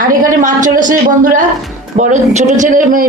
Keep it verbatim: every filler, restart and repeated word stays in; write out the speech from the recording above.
আর এখানে মাছ চলে এসেছে বন্ধুরা, বড় ছোট ছেলে।